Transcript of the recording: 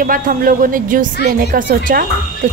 बाद हम लोगों ने जूस लेने का सोचा, तो।